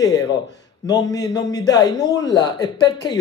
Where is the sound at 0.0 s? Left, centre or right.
Centre.